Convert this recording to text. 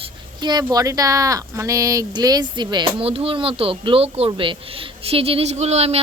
কীভাবে বডিটা মানে গ্লেজ দিবে, মধুর মতো গ্লো করবে, সেই জিনিসগুলো আমি।